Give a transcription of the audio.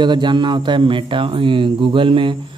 अगर जानना होता है मेटा गूगल में।